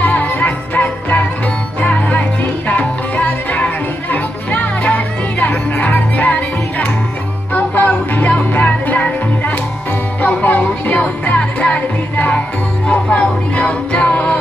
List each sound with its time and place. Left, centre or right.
0.0 s music: left
7.5 s music: left
10.2 s music: left